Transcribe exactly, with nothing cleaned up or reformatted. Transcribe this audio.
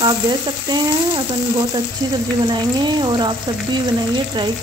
आप देख सकते हैं अपन बहुत अच्छी सब्ज़ी बनाएंगे और आप सब भी बनाइए, ट्राई।